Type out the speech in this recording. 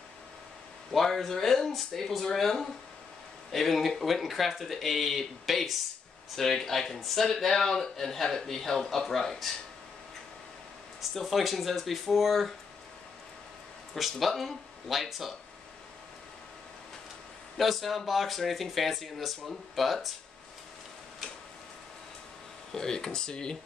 Wires are in, staples are in. I even went and crafted a base so that I can set it down and have it be held upright. Still functions as before. Push the button, lights up. No sound box or anything fancy in this one, but here you can see.